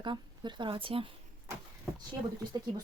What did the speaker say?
Така перфорація. Ще будуть ось такі.